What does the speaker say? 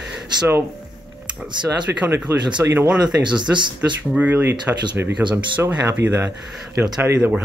So as we come to conclusion, so, you know, one of the things is this really touches me because I'm so happy that, you know, Tytie, that we're